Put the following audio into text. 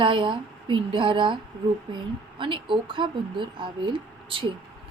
પિંડારા, રૂપેણ અને ઓખા બંદર આવેલ છે.